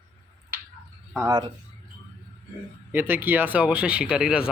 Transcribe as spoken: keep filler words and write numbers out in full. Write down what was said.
আর এতে কি আছে অবশ্যই শিকারীরা।